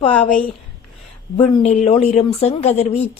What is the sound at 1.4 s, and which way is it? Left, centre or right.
A woman's voice, left.